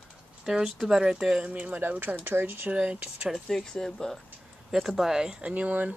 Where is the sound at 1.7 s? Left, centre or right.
Right.